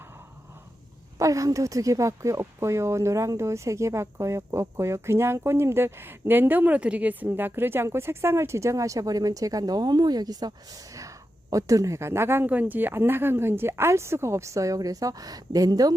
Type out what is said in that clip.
빨강도 2개밖에 없고요. 노랑도 3개밖에 없고요. 그냥 꽃님들 랜덤으로 드리겠습니다. 그러지 않고 색상을 지정하셔버리면 제가 너무 여기서 어떤 애가 나간 건지 안 나간 건지 알 수가 없어요. 그래서 랜덤.